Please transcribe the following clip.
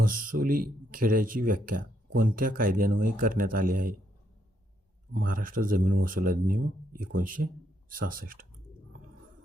महसुली खेड्याची व्याख्या कोणत्या कायद्यान्वये करण्यात आली आहे? महाराष्ट्र जमीन महसूल अधिनियम 1966.